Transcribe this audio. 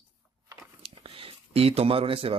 Y tomaron ese